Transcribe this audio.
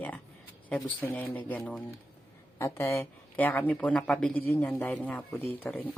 Siya gusto niya yung may ganun. At kaya kami po napabili din yan dahil nga po dito rin.